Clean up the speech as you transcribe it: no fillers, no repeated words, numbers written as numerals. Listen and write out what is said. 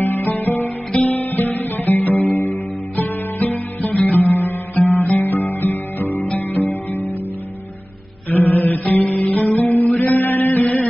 (no speech)